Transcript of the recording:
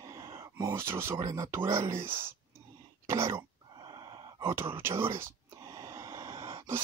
monstruos sobrenaturales, claro, a otros luchadores. No.